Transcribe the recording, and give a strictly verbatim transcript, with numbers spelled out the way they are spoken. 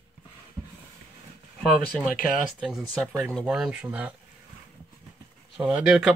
Harvesting my castings and separating the worms from that. So I did a couple.